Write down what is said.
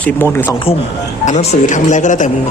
10 โมงถึง2 ทุ่มอ่านหนังสือทำอะไรก็ได้แต่มึง